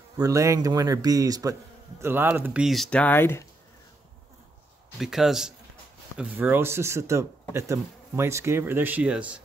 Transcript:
We're laying the winter bees, but a lot of the bees died because of virosis that the mites gave her. There she is.